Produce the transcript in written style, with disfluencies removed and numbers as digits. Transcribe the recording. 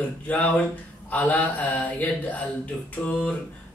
جاون على يد الدكتور.